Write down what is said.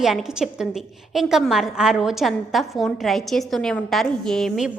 యానికి చెప్తుంది. ఇంకా ఆ రోజంతా ఫోన్ ట్రై చేస్తూనే ఉంటారు, ఏమీ.